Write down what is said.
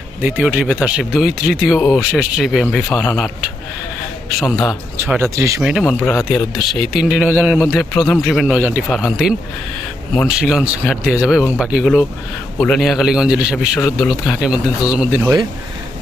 দ্বিতীয় ট্রিপে তাশরিফ 2, তৃতীয় ও শেষ ট্রিপে এমভি ফারহান 8 সন্ধ্যা 6টা 30 মিনিটে মনপুরা হাতিয়ার উদ্দেশ্যে। এই তিনটি নৌযানের মধ্যে প্রথম ট্রিপের নৌযানটি ফারহান 3 মুন্সিগঞ্জ ঘাট দিয়ে যাবে এবং বাকিগুলো উলানিয়া, কালীগঞ্জ, ইলিশা, বিশ্বরোড, দৌলতখান, হাকিমুদ্দিন, তজুমুদ্দিন হয়ে।